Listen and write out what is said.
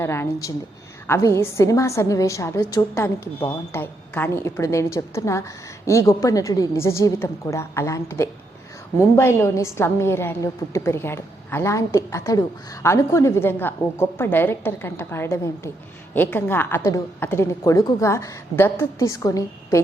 రాణించింది. అవి సినిమా సన్నివేశాలు చూడటానికి బాగుంటాయి. కానీ ఇప్పుడు నేను చెప్తున్న ఈ గొప్ప నటుడి నిజ జీవితం కూడా అలాంటిదే. ముంబైలోని స్లమ్ ఏరియాలో పుట్టి పెరిగాడు. అలాంటి అతడు అనుకోని విధంగా ఓ గొప్ప డైరెక్టర్ కంట పడడం ఏమిటి? ఏకంగా అతడు అతడిని కొడుకుగా దత్తత తీసుకొని.